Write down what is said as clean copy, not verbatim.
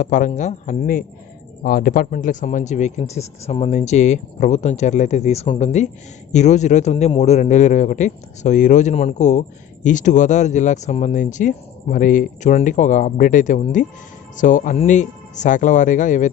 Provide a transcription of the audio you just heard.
పరంగా అన్ని డిపార్ట్మెంట్లకు సంబంధించి వేకెన్సీస్కి సంబంధించి ప్రభుత్వం చర్యలు అయితే తీసుకుంటుంది. ఈరోజు 29/3/2021. సో ఈ రోజున మనకు ఈస్ట్ గోదావరి జిల్లాకు సంబంధించి మరి చూడండి ఒక అప్డేట్ అయితే ఉంది. సో అన్ని శాఖల వారీగా ఏవైతే